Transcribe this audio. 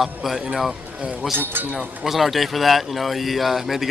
But it wasn't our day for that. He made the